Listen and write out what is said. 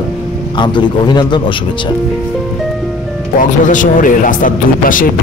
আন্তরিক অভিনন্দন ও শুভেচ্ছা। কক্সবাজার শহরে রাস্তার দুই পাশে।